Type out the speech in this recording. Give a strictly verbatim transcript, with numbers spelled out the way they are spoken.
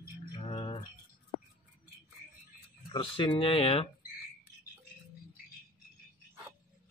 Nah, resinnya ya.